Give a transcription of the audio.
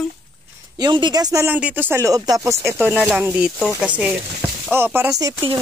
Yung bigas na lang dito sa loob, tapos ito na lang dito kasi, oh, para safety yung